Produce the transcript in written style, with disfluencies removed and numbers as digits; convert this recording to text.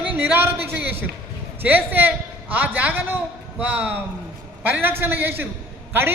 నిరాహార దీక్ష చేసారు. చేస్తే ఆ జాగను పరిరక్షణ చేసిరు. కడి.